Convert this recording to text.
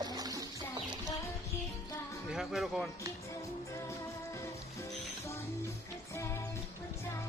นี่ครับเพื่อนทุกคน